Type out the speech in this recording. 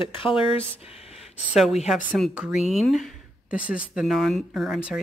Colors. So we have some green. This is the